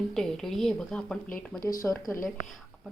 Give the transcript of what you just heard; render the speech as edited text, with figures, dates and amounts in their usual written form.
ते रेडी आहे बघा, आपण प्लेटमध्ये सर्व केलं आहे. आपण.